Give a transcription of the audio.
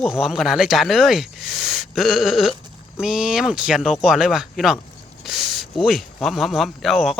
หอมขนาดเลยจานเอ้ย เออ แม่มันเขียนตัวก่อนเลยวะพี่น้อง อุ้ย หอมหอมหอม เดี๋ยวเอาออก